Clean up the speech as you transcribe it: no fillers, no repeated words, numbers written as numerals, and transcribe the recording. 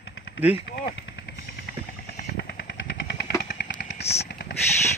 Di.